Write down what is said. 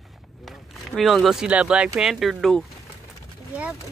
We gonna go see that Black Panther dude. Yep.